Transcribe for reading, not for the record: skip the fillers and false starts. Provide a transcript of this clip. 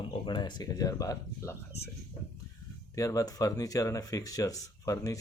79,012 લખાશે. ત્યારબાદ ફર્નિચર અને ફિક્સચર્સ. ફર્નિચર.